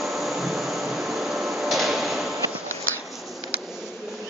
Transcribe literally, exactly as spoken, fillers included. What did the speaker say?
(no speech)